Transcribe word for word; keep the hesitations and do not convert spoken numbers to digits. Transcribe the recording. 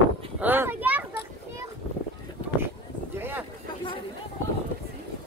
Hein? Regarde, Arthur. Dis rien.